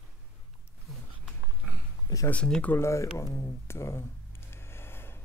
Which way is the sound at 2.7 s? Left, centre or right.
Left.